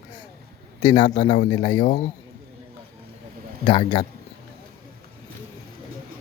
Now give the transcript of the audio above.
Tinatanaw nila yung dagat.